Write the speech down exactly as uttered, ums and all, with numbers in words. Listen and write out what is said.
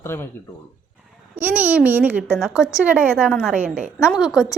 മാത്രമേ കിട്ടുകയുള്ളൂ. ഇനി ഈ മീൻ കിട്ടുന്ന കൊച്ചുകട ഏതാണെന്ന് അറിയണ്ടേ? നമുക്ക് കൊച്ചു.